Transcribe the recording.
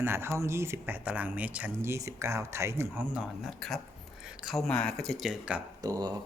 ขนาดห้อง 28 ตารางเมตร ชั้น 29 ไทป์ 1 ห้องนอนนะครับ เข้ามาก็จะเจอกับตัว